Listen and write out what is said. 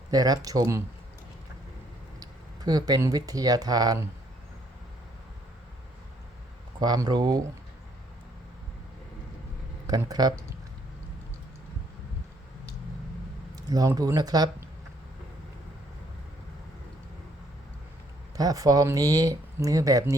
ได้รับชม เพื่อเป็นวิทยาทาน ความรู้ กันครับ ลองดูนะครับ พระฟอร์มนี้เนื้อแบบนี้